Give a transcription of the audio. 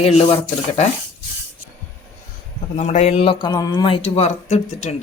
എള്ള് വറുത്തെടുക്കട്ടെ. അപ്പോൾ നമ്മുടെ എള്ളൊക്കെ നന്നായിട്ട് വറുത്തെടുത്തിട്ടുണ്ട്.